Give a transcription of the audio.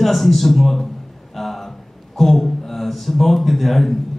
He should not be there.